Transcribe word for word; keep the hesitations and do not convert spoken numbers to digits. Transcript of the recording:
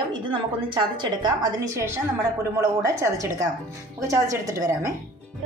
ഇത് നമുക്കൊന്ന് ചതച്ചെടുക്കാം. അതിനുശേഷം നമ്മുടെ കുരുമുളക് കൂടെ ചതച്ചെടുക്കാം. നമുക്ക് ചതച്ചെടുത്തിട്ട് വരാമേ.